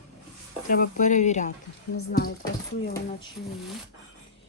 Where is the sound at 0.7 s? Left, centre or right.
Left.